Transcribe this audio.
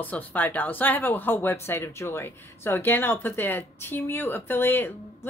Also $5. So I have a whole website of jewelry. So again, I'll put the Temu affiliate